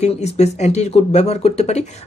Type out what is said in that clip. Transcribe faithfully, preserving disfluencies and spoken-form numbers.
Space anti code ব্যবহার করতে পারি।